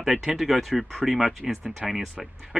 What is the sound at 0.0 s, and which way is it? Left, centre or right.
Speech, centre.